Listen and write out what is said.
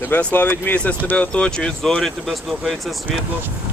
Тебе славить місяць, тебе оточують зорі, тебе слухається світло.